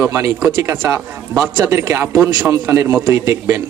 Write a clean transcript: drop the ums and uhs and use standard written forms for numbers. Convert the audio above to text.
মানে কচি কাঁচা বাচ্চাদেরকে আপন সন্তানের মতোই দেখবেন।